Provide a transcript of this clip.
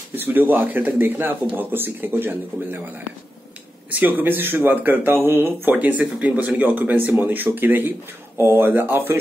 इस वीडियो को आखिर तक देखना, आपको बहुत कुछ सीखने को जानने को मिलने वाला है। इसकी ऑक्यूपेंसी शुरुआत करता हूं, 14 से 15% की occupancy morning show की रही और आफ्टरनून।